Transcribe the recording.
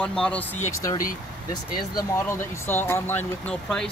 Model CX-30. This is the model that you saw online with no price.